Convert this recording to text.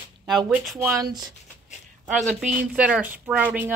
Now, which ones are the beans that are sprouting